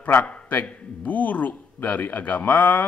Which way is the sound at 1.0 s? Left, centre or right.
Left.